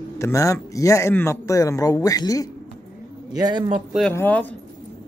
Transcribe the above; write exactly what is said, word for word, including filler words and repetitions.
تمام، يا اما الطير مروح لي، يا اما الطير هذا.